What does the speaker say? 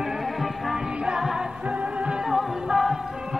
世界が集う街。